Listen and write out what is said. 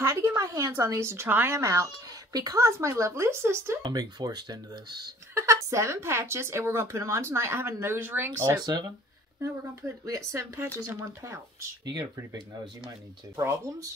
I had to get my hands on these to try them out because my lovely assistant. I'm being forced into this. 7 patches, and we're going to put them on tonight. I have a nose ring. All 7? No, we're going to put, we got 7 patches in one pouch. You got a pretty big nose. You might need to. Problems?